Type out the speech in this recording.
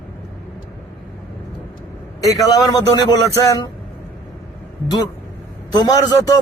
এই কালামের মধ্যে উনি বলেছেন, তোমার যত